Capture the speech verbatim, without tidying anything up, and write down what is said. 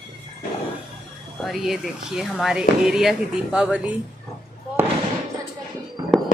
और ये देखिए हमारे एरिया की दीपावली।